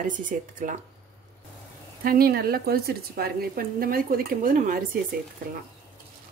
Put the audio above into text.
அரிசி சேர்த்துக்கலாம். தண்ணி நல்லா கொதிச்சிருச்சு பாருங்கள். இப்போ இந்த மாதிரி கொதிக்கும் போது நம்ம அரிசியை சேர்த்துக்கலாம்.